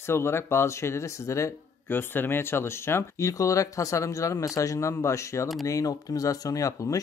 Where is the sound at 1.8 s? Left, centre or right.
Left.